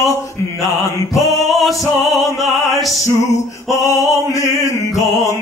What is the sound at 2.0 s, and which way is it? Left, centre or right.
Opera, centre.